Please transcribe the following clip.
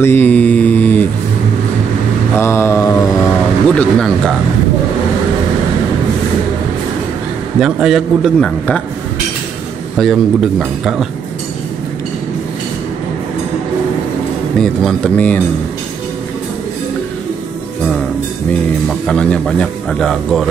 Beli gudeg nangka. Yang aya gudeg nangka, hayang gudeg nangka lah. Nih teman-teman. Nah, ini makanannya banyak, ada goreng.